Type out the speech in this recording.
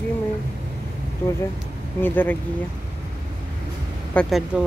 Любимые тоже недорогие. По 5 долларов.